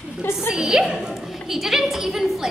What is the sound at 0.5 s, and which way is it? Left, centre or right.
A woman's voice, centre.